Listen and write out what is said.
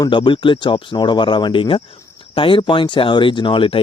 Double clutch ஆப்ஷனோட வர்ற வண்டிங்க. Tyre points average 4 tyre.